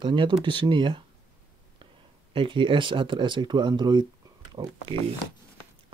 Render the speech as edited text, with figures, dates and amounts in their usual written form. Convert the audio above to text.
Tanya tuh di sini ya. EGS Ather SX2 Android. Oke.